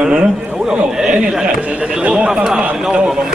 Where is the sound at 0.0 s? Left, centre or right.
Centre.